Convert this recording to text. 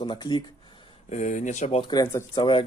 Na klik. Nie trzeba odkręcać całego.